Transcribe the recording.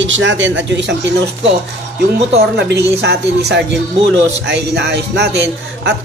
Page natin at yung isang pinost ko, yung motor na binigay sa atin ni Sergeant Bulos ay inaayos natin at